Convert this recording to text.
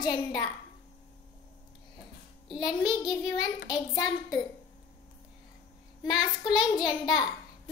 Gender. Let me give you an example. Masculine gender.